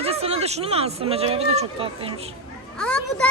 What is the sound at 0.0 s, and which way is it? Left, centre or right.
Speech, centre.